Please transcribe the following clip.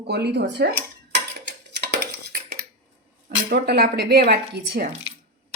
ભૂકો લીધો છે અને ટોટલ આપણે 2 વાટકી છે.